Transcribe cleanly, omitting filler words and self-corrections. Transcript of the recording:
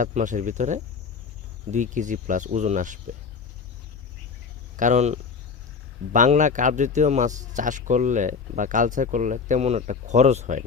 7 মাসের ভিতরে 2 KG plus ওজন আসবে। কারণ বাংলা কার্পজাতীয় মাছ চাষ করলে বা কালচার করলে তেমন একটা খরচ হয় না।